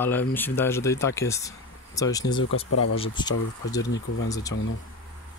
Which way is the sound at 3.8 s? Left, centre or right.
Left.